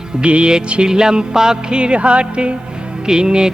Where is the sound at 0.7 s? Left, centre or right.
Right.